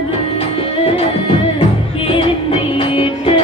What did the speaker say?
ஏதின்றி.